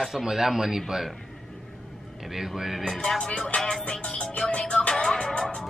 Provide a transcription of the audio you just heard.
Some of that money, but it is what it is. That real ass ain't keep your nigga home.